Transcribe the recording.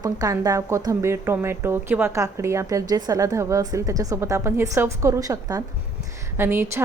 आपण कांदा, कोथिंबीर, टोमॅटो किंवा काकडी, आपल्याला जे सलाद हवं असेल त्याच्यासोबत आपण हे सर्व करू शकतात आणि छान.